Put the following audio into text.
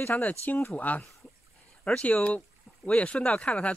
非常的清楚啊，而且我也顺道看了它。